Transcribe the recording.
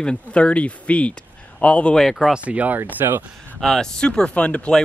Even 30 feet all the way across the yard. So super fun to play.